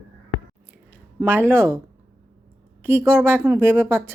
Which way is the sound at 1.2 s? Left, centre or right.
Centre.